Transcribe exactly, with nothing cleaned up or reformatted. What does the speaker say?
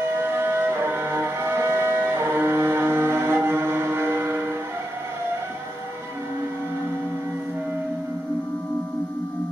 (no speech)